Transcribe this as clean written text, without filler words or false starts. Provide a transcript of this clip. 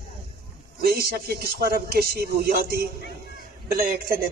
Wê îşev yekî ji xwe re bike şîv û yadî bila yek tenê.